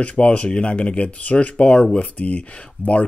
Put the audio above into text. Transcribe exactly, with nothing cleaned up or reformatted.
Bar, so you're not gonna get the search bar with the bar.